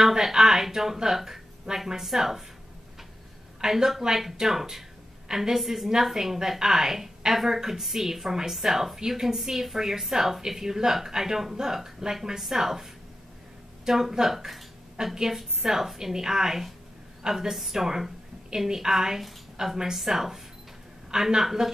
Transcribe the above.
That I don't look like myself. I look like don't, and this is nothing that I ever could see for myself. You can see for yourself if you look. I don't look like myself. Don't look a gift self in the eye of the storm, in the eye of myself. I'm not looking.